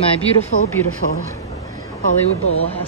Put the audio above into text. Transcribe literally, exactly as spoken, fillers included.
My beautiful, beautiful Hollywood Bowl has